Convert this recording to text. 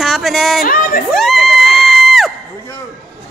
Happening. Woo! Here we go.